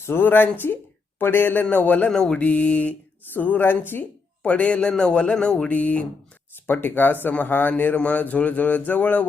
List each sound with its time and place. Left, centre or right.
0.0 s speech: left
2.0 s speech: centre; by 4.0 s left
4.4 s a man's voice: left
5.6 s speech: left